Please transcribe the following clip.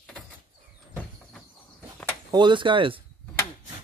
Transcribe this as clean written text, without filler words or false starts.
How old this guy is?